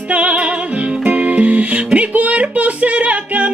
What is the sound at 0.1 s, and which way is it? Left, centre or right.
Music, right.